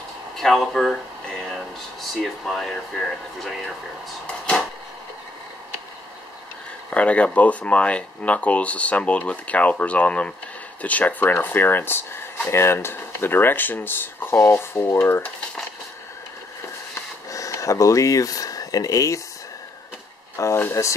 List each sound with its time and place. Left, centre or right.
0.4 s speech: centre
6.9 s speech: centre
17.3 s speech: left
20.3 s speech: left